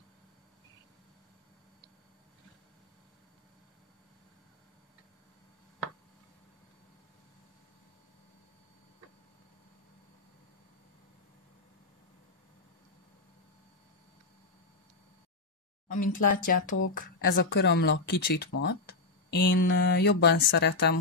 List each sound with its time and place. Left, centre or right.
15.9 s speech: left